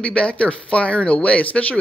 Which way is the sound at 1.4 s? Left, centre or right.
Left.